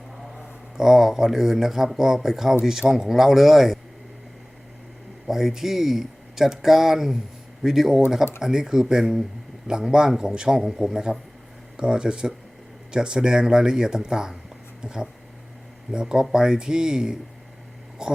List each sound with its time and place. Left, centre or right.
0.3 s speech: centre
5.3 s speech: centre